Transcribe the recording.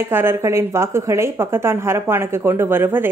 காரர்களின் வாக்குகளை பக்கத்தான் ஹரப்பானுக்கு கொண்டு வருவதில்.